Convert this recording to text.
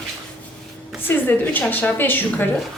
Sizde de 3 aşağı 5 yukarı.